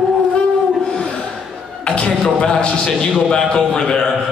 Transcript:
I can't go back. She said, you go back over there.